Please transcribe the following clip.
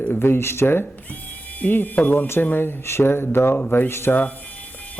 Wyjście i podłączymy się do wejścia.